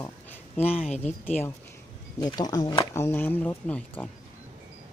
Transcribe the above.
ง่ายนิดเดียว เดี๋ยวต้องเอาน้ำลดหน่อยก่อน